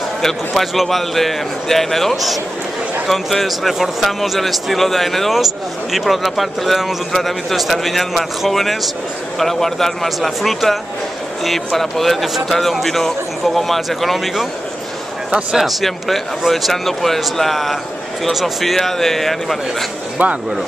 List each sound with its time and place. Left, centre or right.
0.2 s speech: centre
15.5 s speech: centre
20.2 s speech: right